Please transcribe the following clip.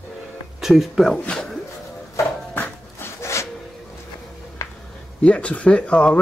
Tooth belt. Yet to fit our